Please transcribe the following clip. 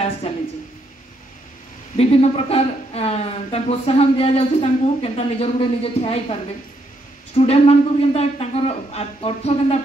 ଚାଲିଛି। ବିଭିନ୍ନ ପ୍ରକାର ତାଙ୍କୁ ପ୍ରୋତ୍ସାହନ ଦିଆଯାଉଛି, ତାଙ୍କୁ କେନ୍ତା ନିଜର ଗୋଡ଼େ ନିଜେ ଠିଆ ହେଇପାରିବେ, ଷ୍ଟୁଡେଣ୍ଟ ମାନଙ୍କୁ ବି କେନ୍ତା ତାଙ୍କର ଅର୍ଥ କେନ୍ତା।